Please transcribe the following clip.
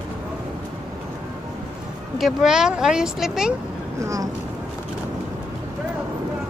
Gabriel, are you sleeping? No.